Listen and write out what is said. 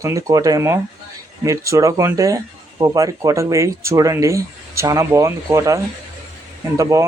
కోట ఏమో. మీరు చూడకుంటే ఓ పారి కోటకు పోయి చూడండి. చాలా బాగుంది కోట. ఎంత బాగుంది.